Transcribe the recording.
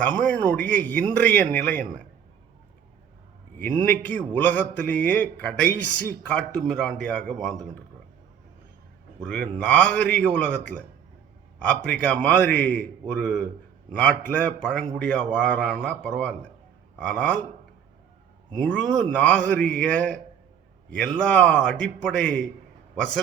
தமிழனுடைய இன்றைய நிலை என்ன? இன்னைக்கு உலகத்திலேயே கடைசி காட்டு மிராண்டியாக வாழ்ந்துகிட்டு இருக்கிறான். ஒரு நாகரிக உலகத்தில் ஆப்பிரிக்கா மாதிரி ஒரு நாட்டில் பழங்குடியாக வாழறான்னா பரவாயில்ல, ஆனால் முழு நாகரிக எல்லா அடிப்படை வசதி.